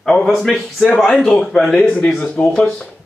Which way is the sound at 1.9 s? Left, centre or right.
Centre.